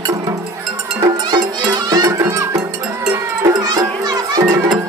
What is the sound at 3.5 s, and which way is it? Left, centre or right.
Music, right.